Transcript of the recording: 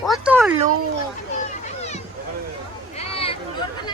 কত লোক।